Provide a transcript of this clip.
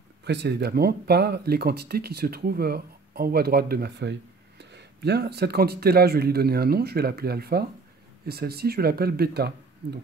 précédemment par les quantités qui se trouvent en haut à droite de ma feuille. Bien, cette quantité-là, je vais lui donner un nom, je vais l'appeler alpha, et celle-ci, je l'appelle bêta. Donc